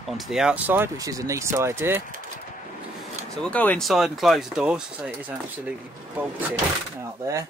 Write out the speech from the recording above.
onto the outside, which is a neat idea. So we'll go inside and close the door. So it is absolutely bolted out there.